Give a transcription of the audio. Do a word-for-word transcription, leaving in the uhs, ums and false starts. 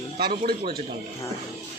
তার উপরেই পড়েছে ডাল। হ্যাঁ।